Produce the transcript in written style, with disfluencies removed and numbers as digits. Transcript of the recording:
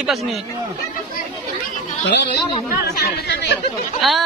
Pas nih.